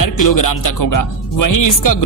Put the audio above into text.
Kilogram तक होगा। वहीं इसका।